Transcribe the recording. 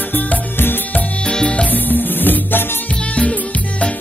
Dame la luna.